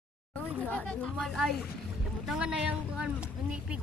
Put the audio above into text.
Uy, normal ay. Butangan na yung kuan pinipig.